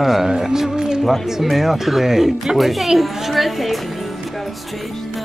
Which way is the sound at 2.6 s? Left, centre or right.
Centre.